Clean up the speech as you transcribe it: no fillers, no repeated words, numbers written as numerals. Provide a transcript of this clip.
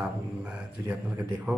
যদি আপোনালোকে দেখক।